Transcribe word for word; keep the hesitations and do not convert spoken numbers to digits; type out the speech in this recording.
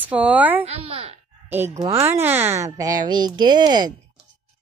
For Ama. Iguana. Very good.